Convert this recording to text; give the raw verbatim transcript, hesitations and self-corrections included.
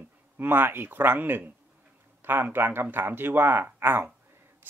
มาอีกครั้งหนึ่ง ท่ามกลางคำถามที่ว่า อ้าว